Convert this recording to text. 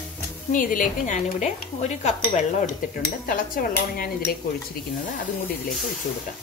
ഇനി ഇതിലേക്ക് ഞാനിവിടെ 1 കപ്പ് വെള്ളം എടുത്തിട്ടുണ്ട്. തിളച്ച വെള്ളമാണ് ഞാൻ ഇതിലേക്ക് ഒഴിച്ചിരിക്കുന്നത്. അതും കൂടി ഇതിലേക്ക് ഒഴിച്ചു കൊടുക്കാം.